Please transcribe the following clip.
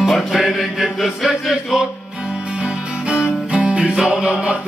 Beim Training gibt es richtig Druck. Die Sauna macht